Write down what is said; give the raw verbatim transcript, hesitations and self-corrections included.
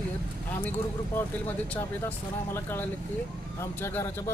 आम्ही गुरुकृपा हॉटेलमध्ये चहा पित असताना आम्हाला कळाले की आमच्या घराच्या.